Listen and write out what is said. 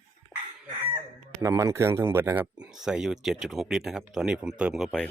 น้ำมันเครื่องทั้งเบิดนะครับ ใส่อยู่ 7.6 ลิตรนะครับ ตอนนี้ผมเติมเข้าไป